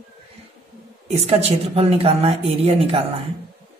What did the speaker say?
इसका क्षेत्रफल निकालना है, एरिया निकालना है।